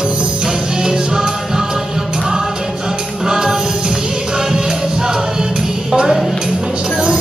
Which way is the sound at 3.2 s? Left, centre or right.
Centre.